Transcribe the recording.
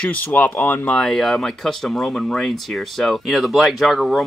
Shoe swap on my custom Roman Reigns here. So, you know, the black jogger Roman